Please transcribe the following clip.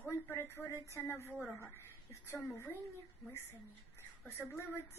Вогонь перетворюється на ворога, і в цьому винні ми самі. Особливо ті,